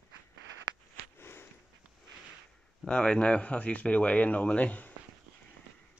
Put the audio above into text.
That way, no, that used to be the way in normally.